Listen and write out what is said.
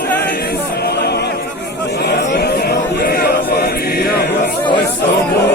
Господь з тобою.